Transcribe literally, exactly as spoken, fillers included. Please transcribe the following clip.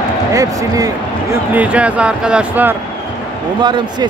Hepsini yükleyeceğiz arkadaşlar. Umarım siz